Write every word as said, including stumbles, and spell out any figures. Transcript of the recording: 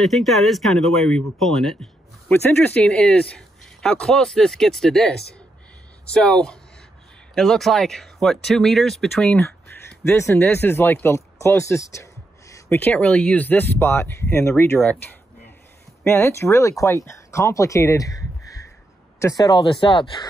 I think that is kind of the way we were pulling it. What's interesting is how close this gets to this. So it looks like, what, two meters between this and this is like the closest. We can't really use this spot in the redirect. Man, it's really quite complicated to set all this up.